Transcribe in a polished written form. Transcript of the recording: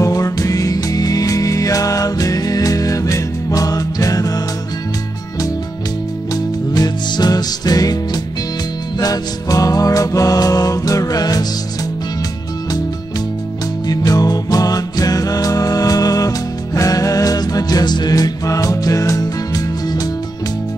For me, I live in Montana. It's a state that's far above the rest. You know Montana has majestic mountains.